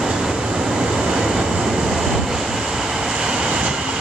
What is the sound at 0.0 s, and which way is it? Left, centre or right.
Train, centre.